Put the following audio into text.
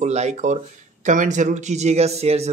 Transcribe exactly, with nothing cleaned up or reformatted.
को लाइक और कमेंट ज़रूर कीजिएगा, शेयर।